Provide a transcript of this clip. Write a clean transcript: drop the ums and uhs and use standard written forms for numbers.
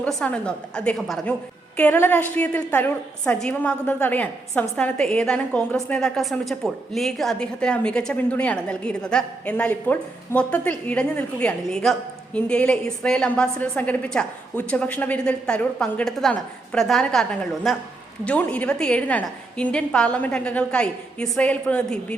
കോൺഗ്രസ് ആണെന്ന് അദ്ദേഹം പറഞ്ഞു. കേരള രാഷ്ട്രീയത്തിൽ തരൂർ സജീവമാകുന്നത് തടയാൻ സംസ്ഥാനത്തെ ഏതാനും കോൺഗ്രസ് നേതാക്കൾ ശ്രമിച്ചപ്പോൾ ലീഗ് അദ്ദേഹത്തിന് മികച്ച പിന്തുണയാണ് നൽകിയിരുന്നത്. എന്നാൽ ഇപ്പോൾ മൊത്തത്തിൽ ഇടഞ്ഞു നിൽക്കുകയാണ് ലീഗ്. ഇന്ത്യയിലെ ഇസ്രയേൽ അംബാസിഡർ സംഘടിപ്പിച്ച ഉച്ചഭക്ഷണ വിരുന്നിൽ തരൂർ പങ്കെടുത്തതാണ് പ്രധാന കാരണങ്ങളിലൊന്ന്. ജൂൺ 27-നാണ് ഇന്ത്യൻ പാർലമെന്റ് അംഗങ്ങൾക്കായി ഇസ്രയേൽ പ്രതിനിധി.